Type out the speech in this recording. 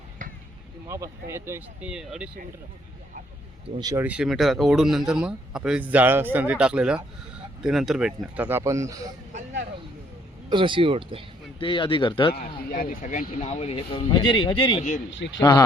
माप असतं हे 200 250 मीटर. 200-250 मीटर आता ओढून नंतर मग आपल्याला जाळं असतं ते टाकलेलं, ते नंतर भेटणार. तर आता आपण रशी ओढतोय, पण ते आधी करतात. ती आधी सगळ्यांची नावं हे करून हजेरी हजेरी. हजेरी. हां.